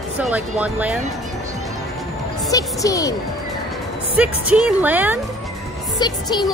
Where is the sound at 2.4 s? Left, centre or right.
Centre.